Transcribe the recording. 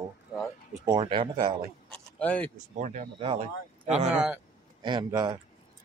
Right. Was born down the valley. Hey. Was born down the valley. I'm all right. And.